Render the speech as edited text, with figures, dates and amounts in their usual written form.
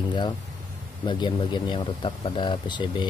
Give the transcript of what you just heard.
Tinggal bagian-bagian yang retak pada PCB.